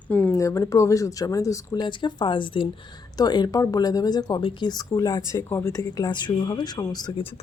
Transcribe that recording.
মানে প্রবেশ উৎসব, মানে তো স্কুলে আজকে ফার্স্ট দিন। তো এরপর বলে দেবে যে কবে কী স্কুল আছে, কবে থেকে ক্লাস শুরু হবে, সমস্ত কিছু।